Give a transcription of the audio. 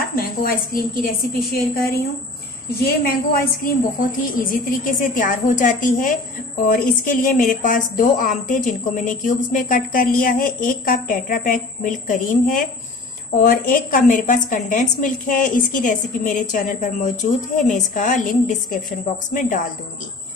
Mango ice cream की recipe share कर रही हूँ। ये mango ice cream बहुत ही इजी तरीके से तैयार हो जाती है और इसके लिए मेरे पास 2 आम थे जिनको मैंने क्यूब्स में कट कर लिया है। 1 cup tetra pack milk cream है और 1 कप मेरे पास कंडेंस मिल्क है। इसकी रेसिपी मेरे चैनल पर मौजूद है, मैं इसका link description box में डाल दूंगी।